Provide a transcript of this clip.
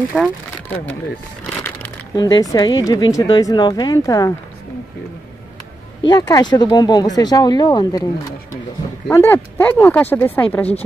Um desse. Um desse aí de R$ 22,90? E a caixa do bombom, você já olhou, André? Não, acho melhor, sabe o quê? André, pega uma caixa desse aí pra gente.